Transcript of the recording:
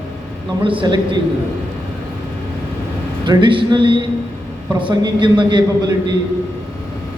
നമ്മൾ സെലക്ട് ചെയ്യുന്നത്? ട്രഡീഷണലി പ്രസംഗിക്കുന്ന കേപ്പബിലിറ്റി.